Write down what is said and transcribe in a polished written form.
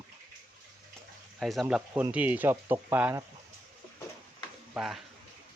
ใครสำหรับคนที่ชอบตกปลานะครับ ปลา